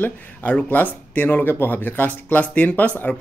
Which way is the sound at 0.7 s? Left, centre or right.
Left.